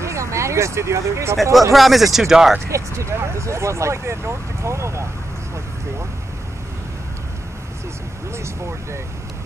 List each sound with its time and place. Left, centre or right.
0.0 s speech: right
1.7 s speech: centre
2.7 s speech: right